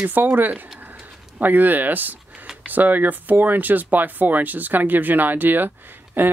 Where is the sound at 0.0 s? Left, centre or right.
Right.